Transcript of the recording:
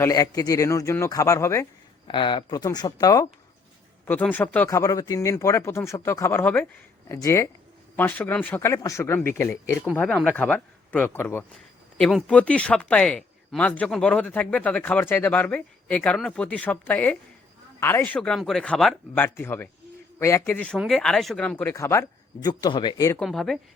তাহলে 1 কেজি রেণুর জন্য খাবার হবে প্রথম সপ্তাহ খাবার হবে 3 দিন পরে প্রথম সপ্তাহ খাবার হবে যে 500 গ্রাম সকালে, 500 গ্রাম বিকেলে, এরকমভাবে আমরা খাবার প্রয়োগ করব। এবং প্রতি সপ্তাহে মাছ যখন বড় হতে থাকবে তাদের খাবার চাহিদা বাড়বে, এই কারণে প্রতি সপ্তাহে 250 গ্রাম করে খাবার বাড়তি হবে। ওই 1 কেজির সঙ্গে 250 গ্রাম করে খাবার যুক্ত হবে। এরকমভাবে।